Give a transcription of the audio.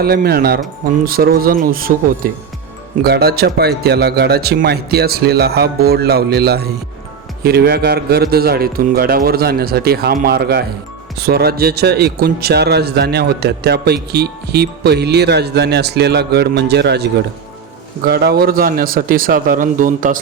मिळणार म्हणून सर्वजण उत्सुक होते. गडाच्या पायथ्याला गडाची माहिती असलेला हा बोर्ड लावलेला आहे. हिरव्यागार गर्द झाडीतून गडावर जाण्यासाठी हा मार्ग आहे. स्वराज्याच्या एकूण चार राजधान्या होत्या, त्यापैकी ही पहिली राजधानी असलेला गड म्हणजे राजगड. गडावर जाण्यासाठी साधारण 2 तास.